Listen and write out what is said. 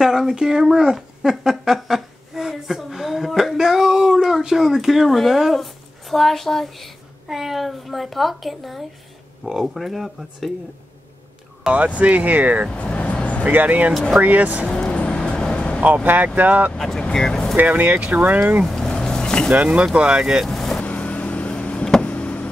That on the camera? There's some more. No, don't show the camera that. Flashlight. I have my pocket knife. We'll open it up. Let's see it. Oh, let's see here. We got Ian's Prius all packed up. I took care of it. We have any extra room? Doesn't look like it.